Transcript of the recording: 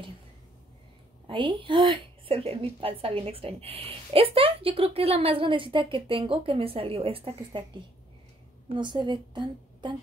Ahí, ay, se ve mi panza bien extraña. Esta yo creo que es la más grandecita que tengo que me salió. Esta que está aquí. No se ve tan